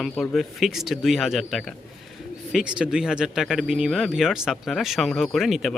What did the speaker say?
পড়বে ফিক্সড 2000 টাকা। ফিক্সড 2000 টাকার বিনিময়ে ভিউয়ার্স আপনারা সংগ্রহ করে নিতে পারবেন।